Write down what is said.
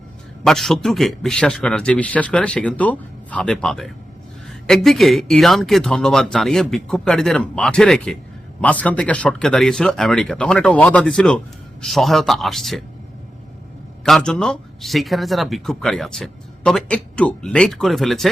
But শত্রুকে বিশ্বাস করে না, যে বিশ্বাস করে সে কিন্তু ফাঁদে পা দেয়। একদিকে ইরানকে ধন্যবাদ জানিয়ে বিক্ষোভকারীদের মাঠে রেখে মাঝখান থেকে সটকে দাঁড়িয়েছিল আমেরিকা। তখন একটা ওয়াদা দিছিল সহায়তা আসছে, কার জন্য? সেইখানে যারা বিক্ষোভকারী আছে। তবে একটু লেট করে ফেলেছে।